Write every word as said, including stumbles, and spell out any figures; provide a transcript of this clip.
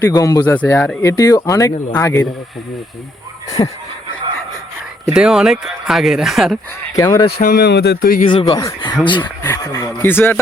একটি গম্বুজ আছে, আর এটি অনেক আগের, এটাও অনেক আগের। আর ক্যামেরার সামনে মধ্যে তুই কিছু কর, কিছু একটা।